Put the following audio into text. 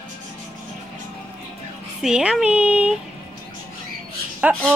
Sammy. Uh-oh.